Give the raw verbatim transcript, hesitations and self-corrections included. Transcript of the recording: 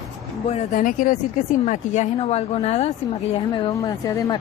Bueno, también les quiero decir que sin maquillaje no valgo nada, sin maquillaje me veo demasiado.